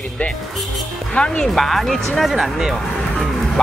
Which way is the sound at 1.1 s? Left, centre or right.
Centre.